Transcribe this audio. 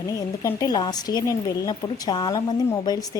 ఎందుకంటే last year నేను వెళ్ళినప్పుడు చాలామంది మొబైల్స్.